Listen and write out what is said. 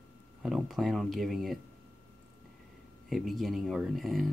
I don't plan on giving it a beginning or an end.